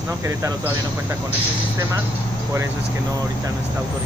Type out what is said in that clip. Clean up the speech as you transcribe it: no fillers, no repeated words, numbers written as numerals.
No, Querétaro todavía no cuenta con ese sistema, por eso es que no, ahorita no está autorizado.